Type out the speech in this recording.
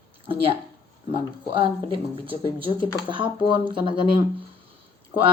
Unya magkuan kundi mag-video kay pagkahapon kana ganing.